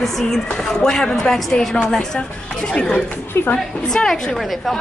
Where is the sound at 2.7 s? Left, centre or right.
Left.